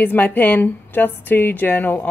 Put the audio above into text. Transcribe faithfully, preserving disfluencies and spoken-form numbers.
Use my pen just to journal.